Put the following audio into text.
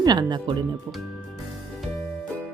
রান্না করে নেব।